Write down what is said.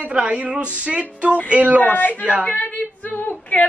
Tra il rossetto e l'ostia. Dai, sono piena di zucchero.